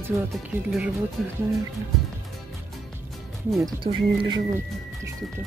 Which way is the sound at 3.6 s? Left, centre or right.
Centre.